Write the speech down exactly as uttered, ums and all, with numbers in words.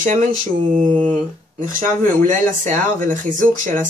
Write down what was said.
שמן שהוא נחשב מעולה לשיער ולחיזוק של השיער.